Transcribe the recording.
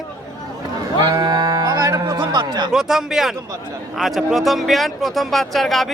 বাবা, এটা প্রথম বাচ্চা। প্রথম বিয়ান। প্রথম বাচ্চা। আচ্ছা, প্রথম বিয়ান, প্রথম বাচ্চার গাভী।